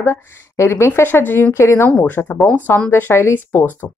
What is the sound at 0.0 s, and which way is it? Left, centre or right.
A woman's voice, left.